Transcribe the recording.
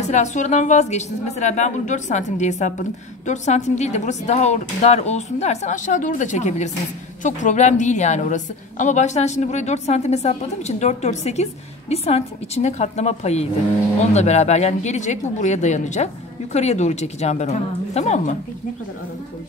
Mesela sonradan vazgeçtiniz. Mesela ben bunu 4 santim diye hesapladım. 4 santim değil de burası daha dar olsun dersen aşağı doğru da çekebilirsiniz. Çok problem değil yani orası. Ama baştan şimdi burayı 4 santim hesapladığım için 4, 4, 8, 1 santim içine katlama payıydı. Onunla beraber yani gelecek bu buraya dayanacak. Yukarıya doğru çekeceğim ben onu. Tamam mı? Peki ne kadar aralık olacak?